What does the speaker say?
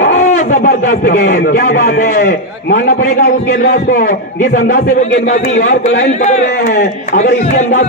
जबरदस्त गेंद, क्या बात है, मानना पड़ेगा उस गेंदबाज को जिस अंदाज से वो गेंदबाजी यॉर्क लाइन पकड़ रहे हैं। अगर इसी अंदाज।